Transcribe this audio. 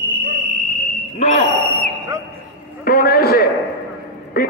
Но, понеже